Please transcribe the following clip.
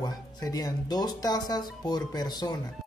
Serían 2 tazas por persona.